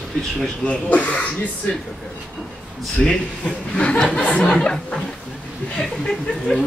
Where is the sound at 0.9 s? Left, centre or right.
Left.